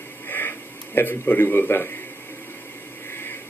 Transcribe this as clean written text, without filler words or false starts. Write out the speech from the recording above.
Everybody will die.